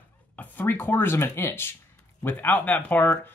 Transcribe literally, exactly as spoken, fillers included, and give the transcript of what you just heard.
three quarters of an inch. Without that part,